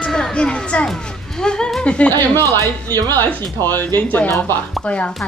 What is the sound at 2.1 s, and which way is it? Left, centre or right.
Speech, left.